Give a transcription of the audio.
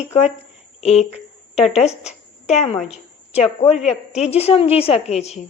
હકીકત એક તટસ્થ તેમજ ચકોર વ્યક્તિ જ સમજી શકે છે.